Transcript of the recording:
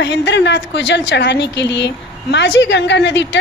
महेंद्रनाथ को जल चढ़ाने के लिए माझी गंगा नदी तट।